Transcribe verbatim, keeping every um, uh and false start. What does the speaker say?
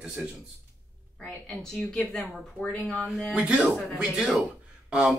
Decisions. Right. And do you give them reporting on this? We do. We So that they do. Um,